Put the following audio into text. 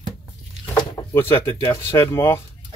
What's that, the death's head moth?